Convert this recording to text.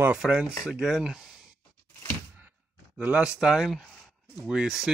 My friends, again. The last time we see.